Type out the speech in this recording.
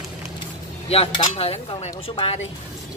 Rồi tạm thời đánh con này con số 3 đi.